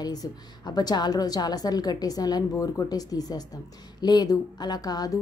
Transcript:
అబ్బా చాలా రోజు చాలాసార్లు కట్టేసాం అని బోర్ కొట్టేసి తీసేస్తాం. లేదు అలా కాదు.